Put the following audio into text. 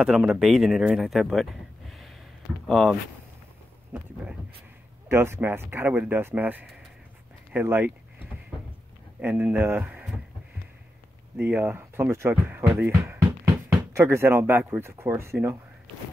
Not that I'm gonna bathe in it or anything like that, but not too bad. Dust mask, got it with a dust mask, headlight, and then the plumber's truck, or the trucker's hat on backwards, of course, you know.